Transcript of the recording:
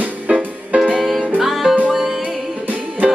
Take my way.